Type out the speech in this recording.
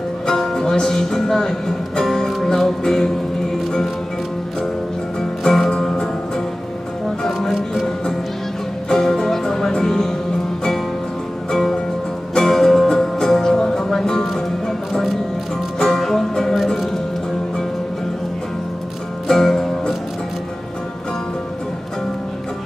我是囡仔老爸。我甘愿你，我甘愿你，我甘愿你，我甘愿你，我甘愿你。